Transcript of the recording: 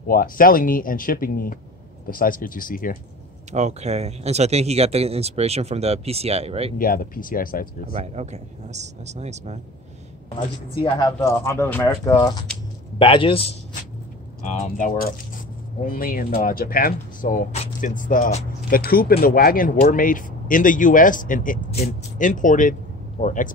Well, selling me and shipping me the side skirts you see here. Okay, and so I think he got the inspiration from the PCI, right? Yeah, the PCI side skirts. Right. Okay, that's nice, man. As you can see, I have the Honda of America badges that were only in Japan. So since the coupe and the wagon were made in the U.S. and imported or exported.